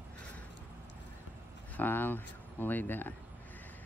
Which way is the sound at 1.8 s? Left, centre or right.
Left.